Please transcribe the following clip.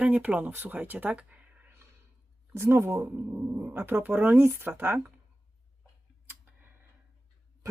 Plonów, słuchajcie, tak? Znowu, a propos rolnictwa, tak?